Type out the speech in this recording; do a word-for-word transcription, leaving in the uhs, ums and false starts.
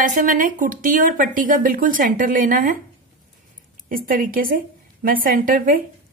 ऐसे मैंने कुर्ती और पट्टी का बिल्कुल सेंटर लेना है। इस तरीके से मैं सेंटर पे।